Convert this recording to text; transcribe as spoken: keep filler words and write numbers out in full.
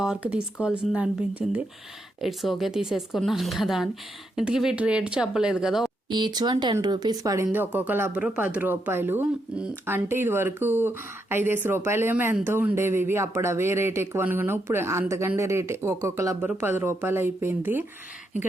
Dark తీసుకోవాల్సింది అనిపించింది. It's okay, తీసేసుకున్నాను కదా అని. ఇంతకీ వీటి రేట్ చెప్పలేదు కదా. Each one ten rupees పడింది. ఒక్కొక్క రబ్బరు పది రూపాయలు. అంటే ఇది వరకు ఐదేసి రూపాయలు ఏమో ఎంతో ఉండేవి ఇవి. అప్పుడు అవే రేట్ ఎక్కువ అనుకున్నాం. ఇప్పుడు అంతకంటే రేట్, ఒక్కొక్క రబ్బరు పది రూపాయలు అయిపోయింది. ఇంకా.